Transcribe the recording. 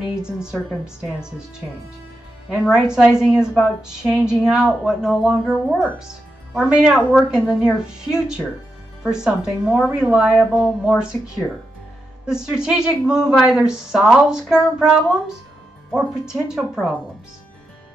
Needs and circumstances change. And rightsizing is about changing out what no longer works or may not work in the near future for something more reliable, more secure. The strategic move either solves current problems or potential problems.